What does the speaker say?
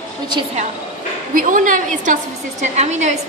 Which is here. We all know it's dust resistant and we know it's